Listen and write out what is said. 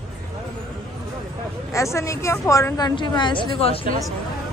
ऐसा नहीं कि हम फॉरेन कंट्री में आए इसलिए कॉस्टली है।